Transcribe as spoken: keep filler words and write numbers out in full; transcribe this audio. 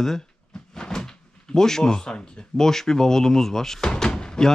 Boş, mu? Boş sanki. Boş bir bavulumuz var.